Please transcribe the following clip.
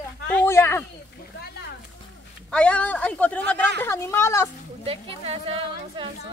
Tuya. Allá encontré unos grandes animales. Usted quita, no se.